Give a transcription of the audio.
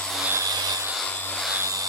(no speech)